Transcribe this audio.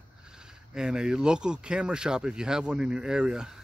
And a local camera shop, if you have one in your area,